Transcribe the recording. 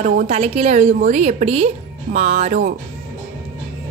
தலைகீழ எழுதும்போது எப்படி மாறும்?